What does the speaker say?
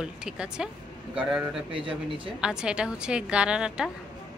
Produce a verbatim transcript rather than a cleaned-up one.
ঠিক আছে। গারারাটা পেয়ে যাবে নিচে। আচ্ছা, এটা হচ্ছে গারারাটা।